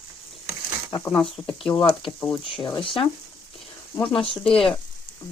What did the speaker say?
Так, у нас тут такі оладки получилися. Можна сюди.